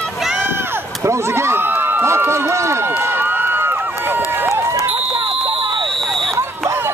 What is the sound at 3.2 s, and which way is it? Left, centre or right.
Run, right.